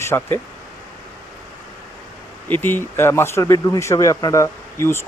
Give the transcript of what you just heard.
সাথে। এটি master bedroom হিসাবে আপনারা ইউজ।